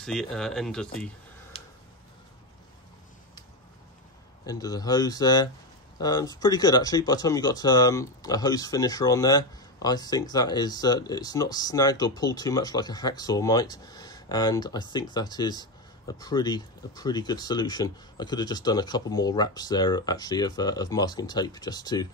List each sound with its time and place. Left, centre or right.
0.0 s speech: centre
1.5 s tick-tock: centre
4.5 s speech: centre